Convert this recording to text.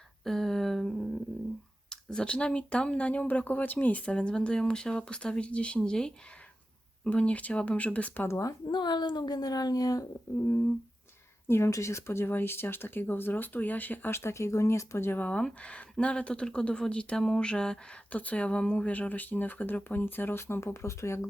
Zaczyna mi tam na nią brakować miejsca, więc będę ją musiała postawić gdzieś indziej, bo nie chciałabym, żeby spadła. No ale no generalnie nie wiem, czy się spodziewaliście aż takiego wzrostu. Ja się aż takiego nie spodziewałam. No ale to tylko dowodzi temu, że to, co ja Wam mówię, że rośliny w hydroponice rosną po prostu jak